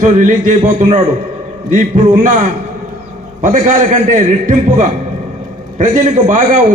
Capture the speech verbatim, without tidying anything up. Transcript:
Release చేయబోతున్నాడు. ఇప్పుడు ఉన్న పథకాల కంటే రెట్టింపుగా ప్రజలకు బాగా.